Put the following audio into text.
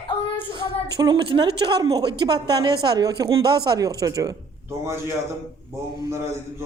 Onun şu kadar. Çulun içinden hiç çıkarmıyor. İki battaniye sarıyor, iki kundağa sarıyor çocuğu. Donacıyadım. Bunlara dedim.